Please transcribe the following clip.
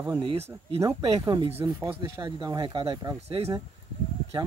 Vanessa. E não percam, amigos, eu não posso deixar de dar um recado aí pra vocês, né? Que